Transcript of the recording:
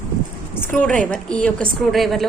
Screw driver, ఈ యొక్క screw డ్రైవర్లో.